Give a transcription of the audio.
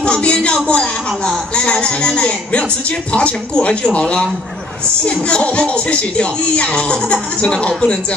旁边绕过来好了，来来来来来，没有，直接爬墙过来就好了。宪哥哦，不行哦，第一呀，真的哦，不能这样。